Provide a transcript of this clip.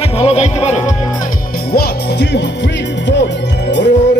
ভালো গাইতে পারে। 1 2 3 4। ওরে ওরে।